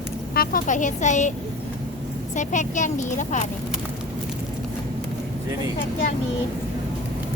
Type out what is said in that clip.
ผักเขาก็เฮ็ดใส่แพ็คอย่างดีแล้วค่ะนี่ Jenny. แพ็คอย่างดี